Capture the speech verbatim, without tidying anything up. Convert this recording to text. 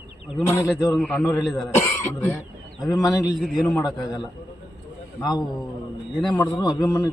ಅಭಿಮಾನಿಗಳೇ ದೇವರು ಅಂದ್ಬಿಟ್ಟು ಅಣ್ಣವ್ರು ಹೇಳಿದ್ದಾರೆ. ಅಂದರೆ ಅಭಿಮಾನಿಗಳಿಲ್ದಿದ್ದು ಏನೂ ಮಾಡೋಕ್ಕಾಗಲ್ಲ. ನಾವು ಏನೇ ಮಾಡಿದ್ರು ಅಭಿಮಾನಿ.